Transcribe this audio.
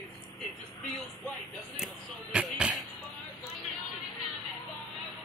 It just feels right, doesn't it? So good. He needs 5 for 50.